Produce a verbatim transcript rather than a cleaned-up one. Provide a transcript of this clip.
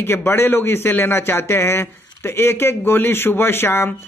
के बड़े लोग इसे लेना चाहते हैं तो एक एक गोली सुबह शाम।